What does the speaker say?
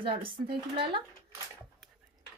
እዛ ርእስቲ እንታይ ትብል ኣላ?